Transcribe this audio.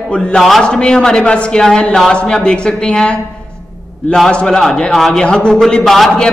और लास्ट में हमारे पास क्या है, लास्ट में आप देख सकते हैं लास्ट वाला आ जाए, आ गया हकूकुल इबाद क्या।